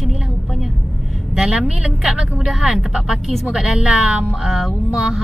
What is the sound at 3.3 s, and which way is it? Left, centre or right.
Speech, centre.